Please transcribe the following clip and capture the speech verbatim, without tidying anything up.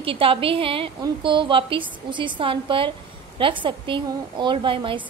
किताबें हैं उनको वापस उसी स्थान पर रख सकती हूँ, all by my.